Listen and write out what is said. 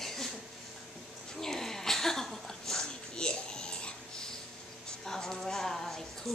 Yeah. Alright, cool.